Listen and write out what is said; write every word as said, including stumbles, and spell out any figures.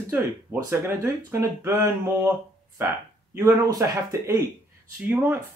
To do. What's that gonna do? It's gonna burn more fat. You're gonna also have to eat. So you might